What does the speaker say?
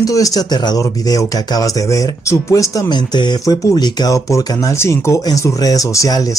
Este aterrador video que acabas de ver, supuestamente fue publicado por Canal 5 en sus redes sociales.